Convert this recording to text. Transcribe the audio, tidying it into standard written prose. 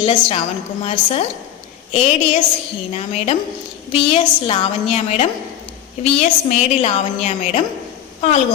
Shravan Kumar sir, ADS Heena madam, VS Lavanya madam, VS Medi Lavanya madam పాల్గొన్నారు.